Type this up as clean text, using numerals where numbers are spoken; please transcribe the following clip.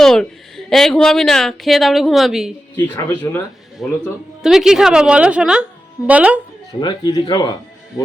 এই ঘুমাবি না, খেয়ে তারপরে ঘুমাবি। কি খাবে সোনা বলো তো? তুমি কি খাবা বলো সোনা, বলো। সোনা কি দি খাওয়া?